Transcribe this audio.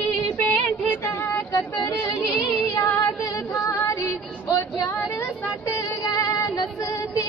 पेंठ तै कतर ही याद थारी, ओ थ्यार सट गै नसती।